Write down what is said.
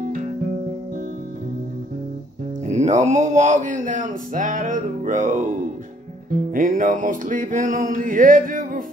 And no more walking down the side of the road. Ain't no more sleeping on the edge of a